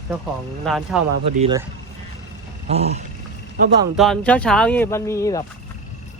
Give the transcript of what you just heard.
เจ้าของร้านเช่ามาพอดีเลย มาบังตอนเช้าๆนี่มันมีแบบ